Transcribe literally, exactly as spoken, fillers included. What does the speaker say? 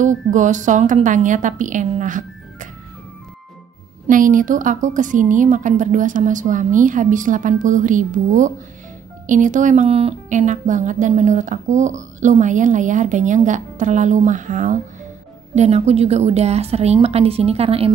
Gosong kentangnya tapi enak. Nah ini tuh aku kesini makan berdua sama suami habis delapan puluh ribu. Ini tuh emang enak banget dan menurut aku lumayan lah ya harganya, nggak terlalu mahal. Dan aku juga udah sering makan di sini karena emang